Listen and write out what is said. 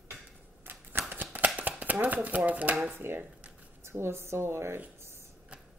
Why is the Four of Wands here? Two of Swords.